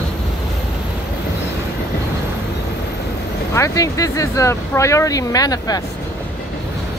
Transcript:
I think this is a priority manifest.